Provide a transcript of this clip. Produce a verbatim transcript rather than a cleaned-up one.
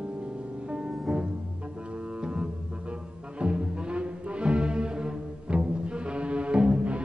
(no speech)